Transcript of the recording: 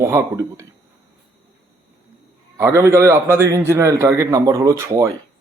মহাকোটিপতি। আগামীকালের আপনাদের in general target number হলো 6।